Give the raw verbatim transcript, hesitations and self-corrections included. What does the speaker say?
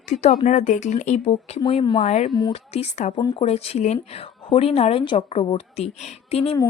তো আপনারা দেখলেন, এই বক্ষীময়ী মায়ের মূর্তি স্থাপন করেছিলেন হরিনারায়ণ চক্রবর্তী। তিনি।